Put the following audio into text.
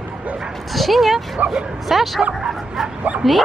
Сашиня, Саша, Ли.